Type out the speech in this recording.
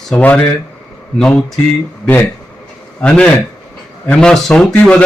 સવારે 9થી 2 અને એમાં સૌથી વધારે.